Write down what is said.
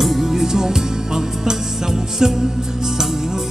與錯，扮不受傷，神。